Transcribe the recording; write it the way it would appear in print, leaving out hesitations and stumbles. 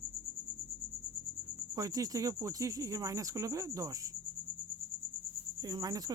35 থেকে 25 এখানে মাইনাস করলে হবে 10, এখানে মাইনাস।